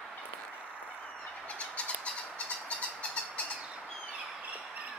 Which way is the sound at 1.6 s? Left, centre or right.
Left.